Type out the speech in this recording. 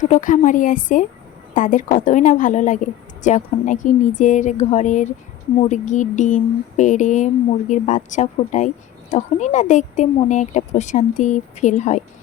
ছোটো খামারি আছে তাদের কতই না ভালো লাগে যখন নাকি নিজের ঘরের মুরগির ডিম পেড়ে মুরগির বাচ্চা ফোটায়, তখনই না দেখতে মনে একটা প্রশান্তি ফিল হয়।